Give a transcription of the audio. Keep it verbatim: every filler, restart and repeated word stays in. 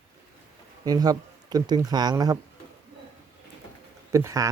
นี่นะครับ จนถึงหางนะครับ เป็นหาง